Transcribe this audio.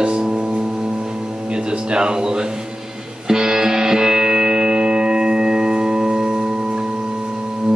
Get this down a little bit.